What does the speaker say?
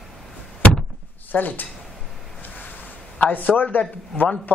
Sell it. I sold that one.